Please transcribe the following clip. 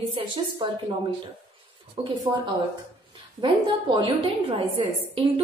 Celsius per kilometer. Okay, for Earth. When the pollutant rises into